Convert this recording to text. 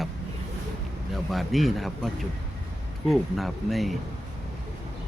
แล้วบาดนี้นะครับมาจุด ธูปนะครับใน